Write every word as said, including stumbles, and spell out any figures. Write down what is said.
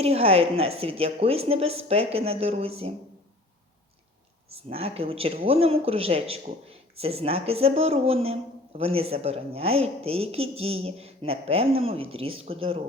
Застерігають нас від якоїсь небезпеки на дорозі. Знаки у червоному кружечку – це знаки заборони. Вони забороняють деякі дії на певному відрізку дороги.